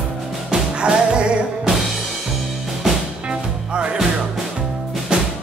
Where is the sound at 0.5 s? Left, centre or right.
Right.